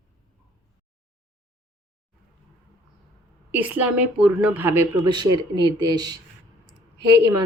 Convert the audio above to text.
ইসলামে পূর্ণভাবে প্রবেশের নির্দেশ। হে।